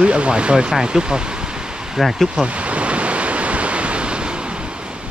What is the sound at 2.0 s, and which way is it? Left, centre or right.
Speech, centre.